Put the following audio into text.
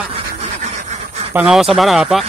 Pangaos sabaraha, Pak?